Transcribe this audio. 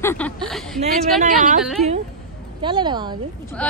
नहीं, मैंने क्या निकल रहा है? क्या ले रहा हूँ?